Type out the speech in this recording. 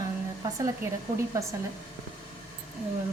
பசலைக்கீரை, கொடி பசலை.